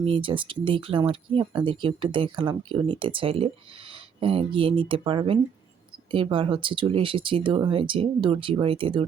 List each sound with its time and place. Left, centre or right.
0.0 s speech: right